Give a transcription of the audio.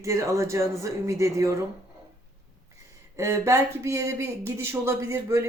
Alacağınızı ümit ediyorum. Belki bir yere bir gidiş olabilir, böyle.